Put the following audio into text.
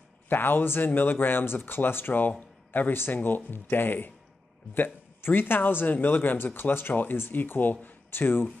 1,000 milligrams of cholesterol every single day. That 3,000 milligrams of cholesterol is equal to